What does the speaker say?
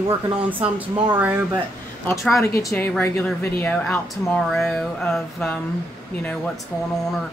Working on some tomorrow, but I'll try to get you a regular video out tomorrow of, you know, what's going on, or